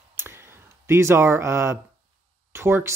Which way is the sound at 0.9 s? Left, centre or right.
Right.